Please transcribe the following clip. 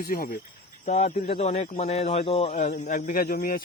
হবে? তা তিলটাতে অনেক মানে হয়তো 1 বিঘা জমি।